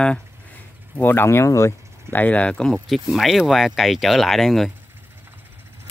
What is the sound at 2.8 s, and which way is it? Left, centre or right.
Speech, centre.